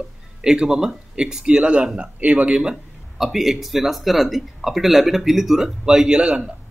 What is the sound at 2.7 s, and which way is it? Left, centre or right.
Speech, centre.